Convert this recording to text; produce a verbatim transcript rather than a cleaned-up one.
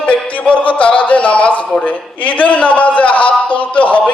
ব্যক্তিবর্গ তারা যে নামাজ পড়ে, ঈদের নামাজে হাত তুলতে হবে।